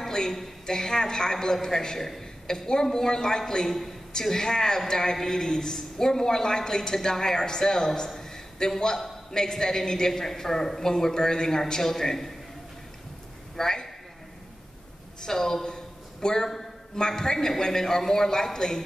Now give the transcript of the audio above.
Likely to have high blood pressure, if we're more likely to have diabetes, we're more likely to die ourselves, then what makes that any different for when we're birthing our children, right? So my pregnant women are more likely.